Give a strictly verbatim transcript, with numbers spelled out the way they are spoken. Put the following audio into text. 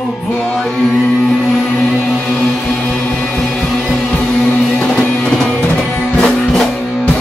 Boy.